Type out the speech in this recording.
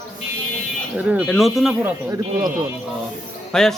নতুন না পুরাতন? এটি পুরাতন। ভাইয়া।